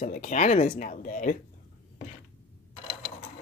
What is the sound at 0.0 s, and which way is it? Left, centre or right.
Speech, left.